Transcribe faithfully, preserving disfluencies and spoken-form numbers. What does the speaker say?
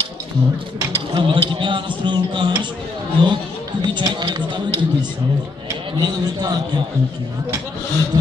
No. Tam taky běhá na strojů Lukáš, jo, Kubíček, ale už tam je Kubís, no. Někdo říká, jako, jo.